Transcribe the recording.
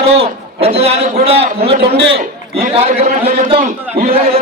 ప్రతిదానికి కూడా ముంగట ఉండి ఈ కార్యక్రమం చేద్దాం. ఈ విధంగా.